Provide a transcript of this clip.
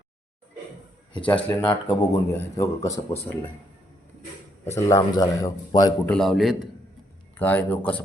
ह्याचे असले नाटकं बघून घ्या. हो का, कसं पसरलं आहे, कसं लांब झालं आहे. हो, पाय कुठं लावलेत काय, हो कसं.